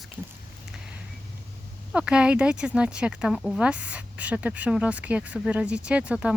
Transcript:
Ok, dajcie znać, jak tam u Was przy te przymrozki, jak sobie radzicie, co tam.